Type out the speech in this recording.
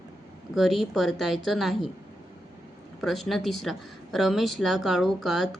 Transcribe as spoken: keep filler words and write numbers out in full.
घरी परतायचं नाही. प्रश्न तिसरा, रमेशला काळोखात.